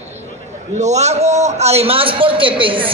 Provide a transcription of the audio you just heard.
Lo hago además porque pensé.